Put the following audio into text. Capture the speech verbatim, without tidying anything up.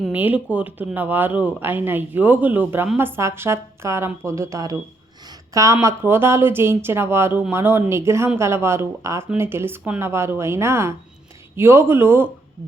మేలు కోరుతున్నవారు అయిన యోగులు బ్రహ్మ సాక్షాత్కారం పొందుతారు. కామ క్రోధాలు జయించిన వారు, మనో నిగ్రహం గలవారు, ఆత్మని తెలుసుకున్నవారు అయిన యోగులు.